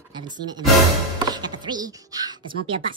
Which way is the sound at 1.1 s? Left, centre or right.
Centre.